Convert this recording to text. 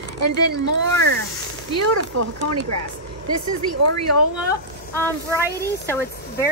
And then more beautiful Hakone grass. This is the Aureola variety, so it's